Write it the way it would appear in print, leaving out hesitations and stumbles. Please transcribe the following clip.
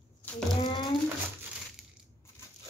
Ayan.